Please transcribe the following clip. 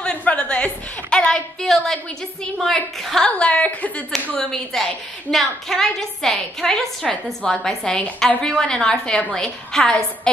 In front of this, and I feel like we just need more color because it's a gloomy day. Now, can I just start this vlog by saying everyone in our family has a